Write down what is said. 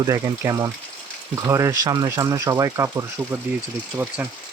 দেখেন কেমন, ঘরের সামনে সামনে সবাই কাপড় শুকা দিয়েছে, দেখতে পাচ্ছেন।